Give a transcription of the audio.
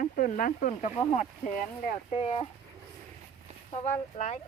างต้นบางต้นก็บ่ฮอดแขนแล้วแต่ เพราะว่าหลาย